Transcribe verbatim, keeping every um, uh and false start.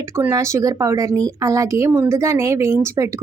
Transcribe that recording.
పెట్టుకున్న షుగర్ పౌడర్ని అలాగే ముందుగానే వేయించి పెట్టుకున్న.